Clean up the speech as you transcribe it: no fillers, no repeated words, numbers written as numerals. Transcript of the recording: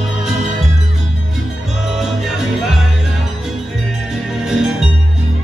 Novia mi baila mujer.